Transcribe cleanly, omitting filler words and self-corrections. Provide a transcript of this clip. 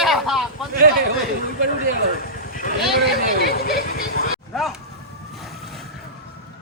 ওই পারে উঠে গেল।